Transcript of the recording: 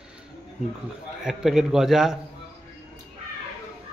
এক প্যাকেট গজা।